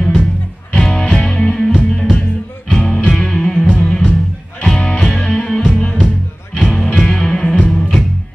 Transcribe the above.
(no speech)